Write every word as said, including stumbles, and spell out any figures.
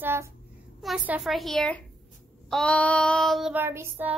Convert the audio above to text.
Stuff. More stuff right here. All the Barbie stuff.